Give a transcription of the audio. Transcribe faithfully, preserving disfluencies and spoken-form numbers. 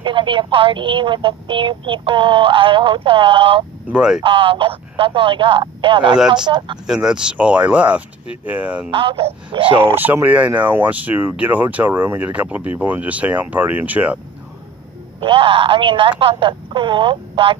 Gonna be a party with a few people at a hotel. Right. Um, that's that's all I got. Yeah, that And that's concept. and that's all I left. And Okay. Yeah. so somebody I know wants to get a hotel room and get a couple of people and just hang out and party and chat. Yeah, I mean, that concept's cool. That